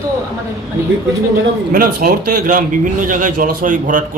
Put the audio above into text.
তো আমাদের মানে ম্যাডাম, শহর থেকে গ্রাম বিভিন্ন জায়গায় জলাশয় ভরাট।